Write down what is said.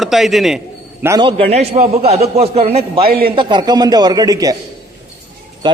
ನೋಡ್ತಾ ಇದ್ದೀನಿ ನಾನು ಗಣೇಶ್ ಬಾಬುಗೆ ಅದಕ್ಕೋಸ್ಕರನೇ ಬಾಯಿಲಿ ಅಂತ ಕರ್ಕೊಂಬಂದೆ ಹೊರಗಡೆಗೆ.